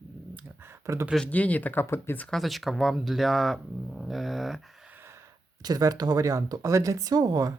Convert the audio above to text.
предупреждення, така підсказочка вам для четвертого варіанту. Але для цього.